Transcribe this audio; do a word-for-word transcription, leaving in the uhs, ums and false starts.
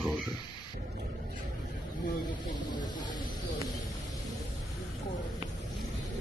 Загрожує.